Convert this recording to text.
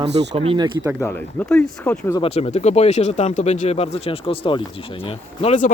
Tam był kominek i tak dalej. No to i chodźmy, zobaczymy. Tylko boję się, że tam to będzie bardzo ciężko stolik dzisiaj, nie? No ale zobaczymy.